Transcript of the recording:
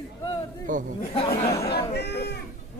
Ho, ho.